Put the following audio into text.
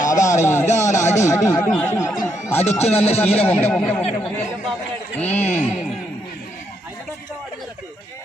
അതാണ്, ഇതാണ് അടി. അടിച്ച് നല്ല ശീലമുണ്ട്.